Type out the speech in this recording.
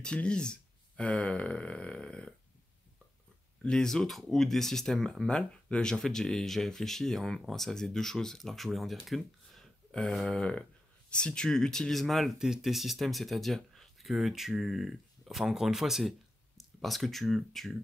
Utilises les autres ou des systèmes mal, là, en fait, j'ai réfléchi et ça faisait deux choses alors que je voulais en dire qu'une. Si tu utilises mal tes systèmes, c'est-à-dire que tu... Enfin, encore une fois, c'est parce que tu